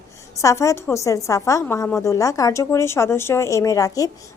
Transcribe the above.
সাফায়েত হোসেন সাফা, মাহমুদুল্লাহ, কার্যকরী সদস্য এম.এ. রাকিব।